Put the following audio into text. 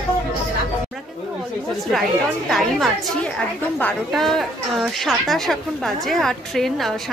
আমরা কিন্তু almost right on time আছি, একদম 12টা 27 এখন বাজে, আর ট্রেন।